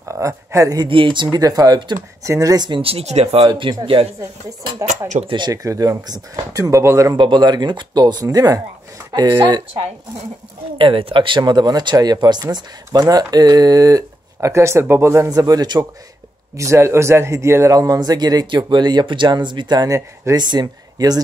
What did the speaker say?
Her hediye için bir defa öptüm. Senin resmin için iki defa öpeyim. Gel. Güzel. Resim daha güzel. Çok Teşekkür ediyorum kızım. Tüm babaların babalar günü kutlu olsun, değil mi? Akşam çay. Evet, akşama da bana çay yaparsınız. Bana arkadaşlar, babalarınıza böyle çok güzel özel hediyeler almanıza gerek yok. Böyle yapacağınız bir tane resim, yazı.